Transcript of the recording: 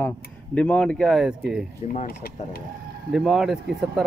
Demand क्या है इसकी? डिमांड 70,000। डिमांड इसकी 70।